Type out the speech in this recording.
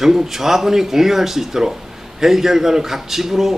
전국 조합원이 공유할 수 있도록 회의 결과를 각 지부로